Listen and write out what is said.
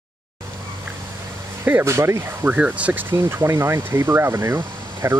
Hey everybody, we're here at 1629 Tabor Avenue, Kettering,